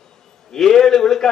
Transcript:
7 விழுக்காடு.